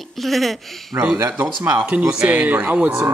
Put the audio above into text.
No, that don't smile. Can you say, I want some